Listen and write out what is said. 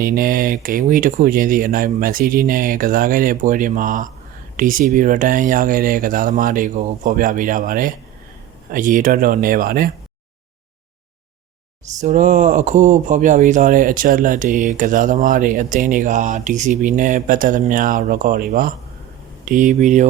နဲ့ game week တစ်ခုချင်းစီအလိုက် Man City နဲ့ကစားခဲ့တဲ့ပွဲတွေမှာ DCB return ရခဲ့တဲ့ကစားသမားတွေကိုဖော်ပြပေးထားပါတယ်။အရေအတွက်တော့နည်းပါတယ်။ဆိုတော့အခုဖော်ပြပေးသွားတဲ့အချက်အလက်တွေကစားသမားတွေအသင်းတွေက DCB နဲ့ပတ်သက်သမျှ record တွေပါ။ဒီဗီဒီယို။